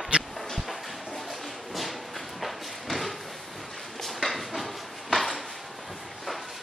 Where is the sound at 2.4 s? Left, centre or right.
Centre.